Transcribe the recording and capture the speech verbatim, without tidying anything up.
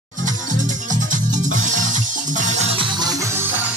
(no speech)